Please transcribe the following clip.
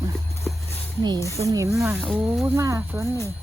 นี่ตรงนี้มา โอ้ย มาสวนนี่